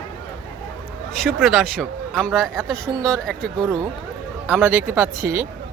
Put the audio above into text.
সুপ্রিয় দর্শক, আমরা এত সুন্দর একটি গরু আমরা দেখতে পাচ্ছি।